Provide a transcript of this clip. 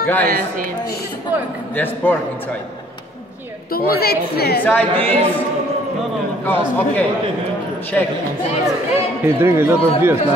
Guys, there's pork inside. Domuz eti. Inside this. No, okay. Check. He drink a lot of beers now.